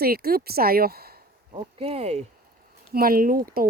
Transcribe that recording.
Kypsää jo. Okei. มันลูกโต